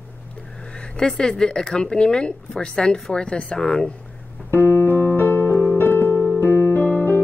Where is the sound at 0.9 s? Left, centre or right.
Centre.